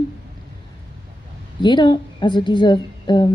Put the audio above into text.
Jeder, also diese